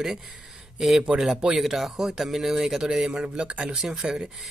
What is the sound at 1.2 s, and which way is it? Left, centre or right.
Speech, centre.